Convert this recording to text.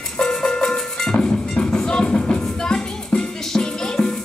So, starting with the shimmies.